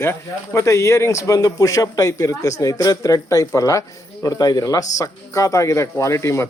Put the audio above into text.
ಮತ್ತು ಇಯರಿಂಗ್ಸ್ ಬಂದು push-up type ಇರುತ್ತೆ ಸ್ನೇಹಿತರೆ, ಥ್ರೆಡ್ ಟೈಪ್ ಅಲ್ಲ. ನೋಡ್ತಾ ಇದ್ದೀರಲ್ಲ, ಸಖತ್ತಾಗಿದೆ ಕ್ವಾಲಿಟಿ. ಮತ್ತು.